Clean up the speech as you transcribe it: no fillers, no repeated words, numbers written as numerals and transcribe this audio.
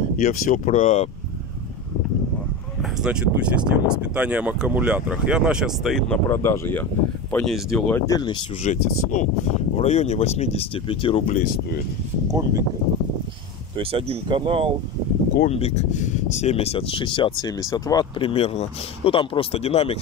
Я все про, значит, ту систему с питанием аккумуляторов. И она сейчас стоит на продаже. Я по ней сделаю отдельный сюжетец. Ну, в районе 85 рублей стоит комбик. То есть один канал, комбик, 70, 60-70 ватт примерно. Ну, там просто динамик.